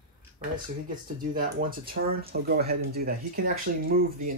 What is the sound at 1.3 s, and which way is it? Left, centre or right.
Speech, right.